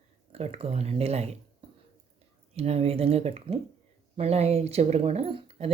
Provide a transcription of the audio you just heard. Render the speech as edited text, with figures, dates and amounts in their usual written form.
కట్టుకోవాలండి. ఇలాగే ఇలా విధంగా కట్టుకుని మళ్ళీ ఈ చివరి కూడా అదే.